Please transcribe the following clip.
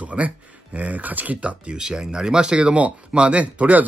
とかね、勝ち切ったっていう試合になりましたけども、まあね、とりあえず。